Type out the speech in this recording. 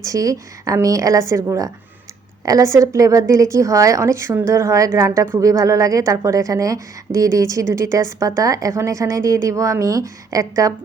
আমি এলাচের গুঁড়া। এলাচের ফ্লেভার দিলে কি হয়, অনেক সুন্দর হয়, গ্রানটা খুবই ভালো লাগে। তারপর এখানে দিয়ে দিয়েছি দুটি তেজপাতা। এখন এখানে দিয়ে দিব আমি 1 কাপ।